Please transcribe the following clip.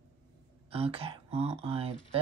Okay, well, I